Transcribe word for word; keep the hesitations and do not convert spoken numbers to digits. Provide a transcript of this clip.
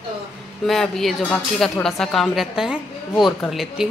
मैं अब ये जो बाकी का थोड़ा सा काम रहता है वो और कर लेती हूँ।